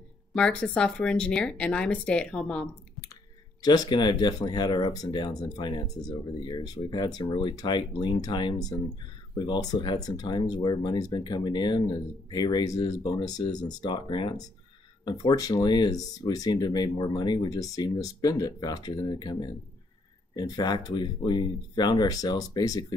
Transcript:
Mark's a software engineer, and I'm a stay-at-home mom. Jessica and I have definitely had our ups and downs in finances over the years. We've had some really tight, lean times, and we've also had some times where money's been coming in as pay raises, bonuses, and stock grants. Unfortunately, as we seem to have made more money, we just seem to spend it faster than it come in. In fact, we found ourselves basically